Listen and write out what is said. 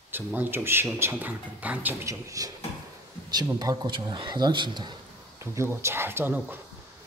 전망이 좀 시원찮다는 그런 단점이 좀 있어요. 집은 밝고 좋아요. 화장실도 두 개고 잘 짜놓고.